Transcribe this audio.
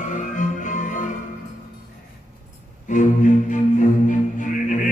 (no speech)